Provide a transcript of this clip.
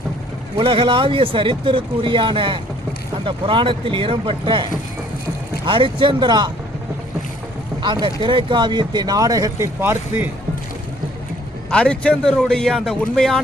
உலகளாவிய சரித்திரக்குரியான அந்த புராணத்தில் இடம்பெற்ற ஹரிச்சந்திரா அந்த திரைக்காவியத்தை நாடகத்தை பார்த்து ஹரிச்சந்திரனுடைய அந்த உண்மையான.